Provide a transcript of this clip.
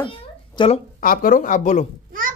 चलो आप करो, आप बोलो।